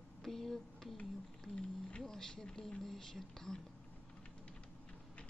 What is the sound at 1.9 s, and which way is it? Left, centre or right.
Speech, centre.